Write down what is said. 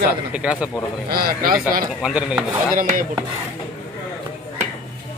கிராஸாக போடுறோம். கிராஸ் வேணாம், வஞ்சரம் மாதிரி. வஞ்சரமே போட்டு.